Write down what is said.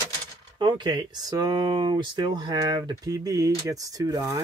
Okay, so we still have the PB gets 2 die.